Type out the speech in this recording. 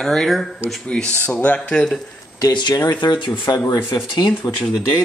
Generator, which we selected dates January 3rd through February 15th, which are the dates.